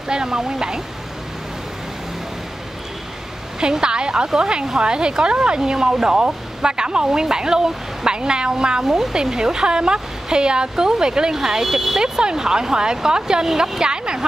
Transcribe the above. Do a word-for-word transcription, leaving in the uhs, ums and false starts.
Đây là màu nguyên bản. Hiện tại ở cửa hàng Huệ thì có rất là nhiều màu độ và cả màu nguyên bản luôn. Bạn nào mà muốn tìm hiểu thêm á, thì cứ việc liên hệ trực tiếp số điện thoại Huệ có trên góc trái màn hình.